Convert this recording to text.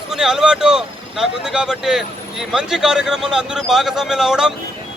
అలవాటు నాకుంది కాబట్టి ఈ మంచి కార్యక్రమంలో అందరూ భాగస్వామ్యులు అవడం.